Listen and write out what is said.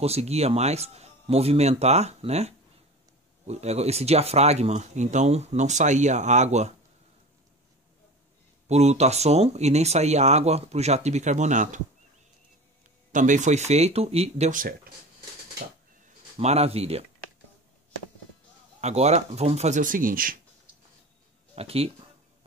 Conseguia mais movimentar, né, esse diafragma, então não saía água por ultrassom e nem saía água para o jato de bicarbonato. Também foi feito e deu certo. Tá. Maravilha. Agora vamos fazer o seguinte. Aqui.